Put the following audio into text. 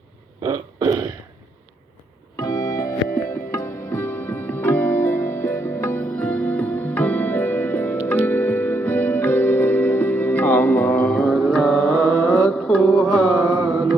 আমার রাত পোহালো।